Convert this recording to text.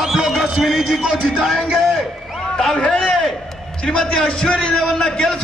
आप लोग अश्विनी जी को जिताएंगे? ತಾವು ಹೇಳಿ, ಶ್ರೀಮತಿ ಅಶ್ವಿನಿಯವನ್ನ.